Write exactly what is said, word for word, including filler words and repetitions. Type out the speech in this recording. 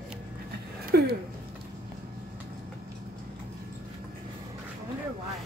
I wonder why.